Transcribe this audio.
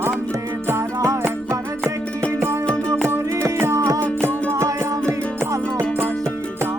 সামনে দাঁড়াও একবার দেখি নয়ন ভরিয়া, তোমায় আমি ভালোবাসি।